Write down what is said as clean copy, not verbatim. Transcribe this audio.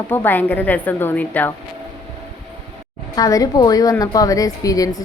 അപ്പോൾ ഭയങ്കര രസം തോന്നിട്ടോ. അവർ പോയി വന്നപ്പോൾ അവർ എക്സ്പീരിയൻസ്.